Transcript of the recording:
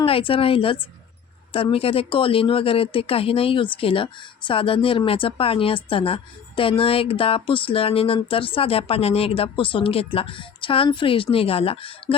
सांगायचं राहिलंच, तर मी काय ते कॉलिन वगैरे ते काही नाही यूज केलं. साधं निरम्याचं पाणी असताना त्यानं एकदा पुसलं आणि नंतर साध्या पाण्याने एकदा पुसून घेतला. छान फ्रीज निघाला.